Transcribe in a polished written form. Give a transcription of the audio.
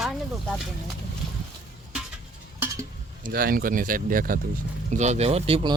પાંદડું કાપી નાખ્યું. જા, ઇનકોરની સાઈડ દેખાતું છે. જો હો, ટીપણું.